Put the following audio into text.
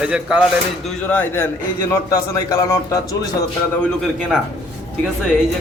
এই যে কালা ড্যানিশ দুই জোড়া, এই দেন এই যে নটটা আছে না, এই কালা নটটা 40,000 টাকা দিয়ে ওই লোকের কেনা, ঠিক আছে। এই যে।